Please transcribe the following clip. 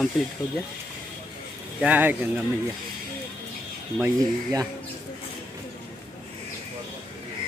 Complete हो गया। जय गंगा मैया मैया।